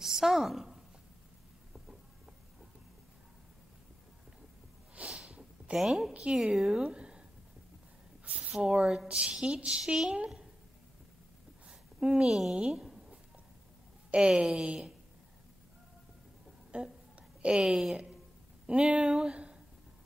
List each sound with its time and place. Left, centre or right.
0.0 s a sound: centre
5.0 s sniff: centre
5.8 s a woman's voice: centre
6.8 s a sound: centre
8.5 s speech: centre
12.0 s speech: centre
12.5 s a sound: centre
14.1 s a woman's voice: centre
16.7 s a woman's voice: right